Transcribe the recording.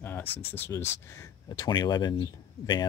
Since this was a 2011 van.